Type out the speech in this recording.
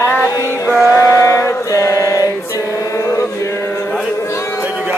Happy birthday to you. Thank you guys.